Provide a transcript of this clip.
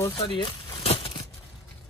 बहुत सारी है।